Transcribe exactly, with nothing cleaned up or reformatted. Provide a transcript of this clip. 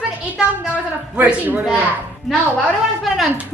Spend eight thousand dollars on a freaking bag. No, why would I want to spend it on two?